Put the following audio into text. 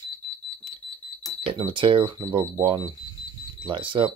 Hit number 2, number 1 lights up.